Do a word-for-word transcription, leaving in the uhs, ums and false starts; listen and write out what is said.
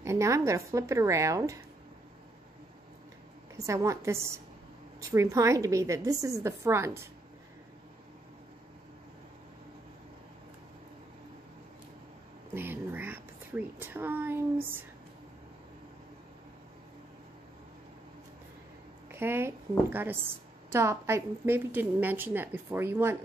And now I'm gonna flip it around because I want this to remind me that this is the front. And wrap three times. Okay, and you gotta stop. I maybe didn't mention that before. You want